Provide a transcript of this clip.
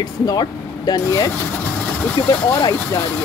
It's not done yet. उसके ऊपर और आइस जा रही है।